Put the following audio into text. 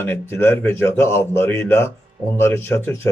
Ettiler ve cadı avlarıyla onları çatır çatır.